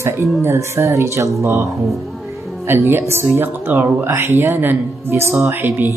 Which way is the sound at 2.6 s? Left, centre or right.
Right.